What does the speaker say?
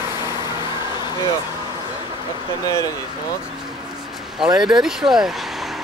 Jo, tak ten nejede nic moc. Ale jede rychle.